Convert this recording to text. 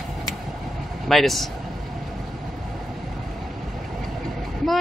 Midas.